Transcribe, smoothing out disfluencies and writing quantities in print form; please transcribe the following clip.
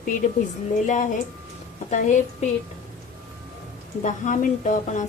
पीठ भिजलेलं आहे. आता हे पीठ 10 मिनटं आपण.